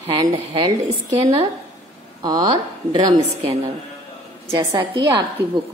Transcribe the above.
Hand held scanner और drum scanner, जैसा कि आपकी बुक।